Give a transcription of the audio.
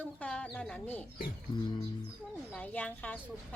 มค่านั่นอันนี้ มันหลายอย่างค่าชุด